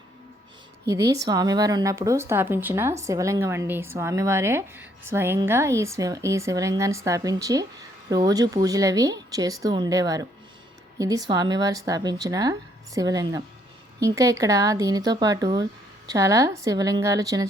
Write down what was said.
ఇది స్వామివారు ఉన్నప్పుడు స్థాపించిన శివలింగం అండి. స్వామివారే స్వయంగా ఈ శివలింగాన్ని స్థాపించి రోజు పూజలు అవి చేస్తూ ఉండేవారు. ఇది స్వామివారు స్థాపించిన శివలింగం. ఇంకా ఇక్కడ దీనితో పాటు చాలా శివలింగాలు చిన్న.